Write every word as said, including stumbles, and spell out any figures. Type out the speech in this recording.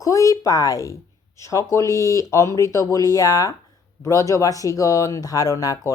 পায়। সকলই অমৃত বলিয়া ব্রজবাসীগণ ধারণা করে।